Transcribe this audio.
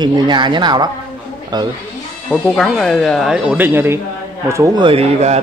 Hình người nhà như thế nào đó. Ừ. Thôi cố gắng ấy, ổn định rồi thì một số người thì.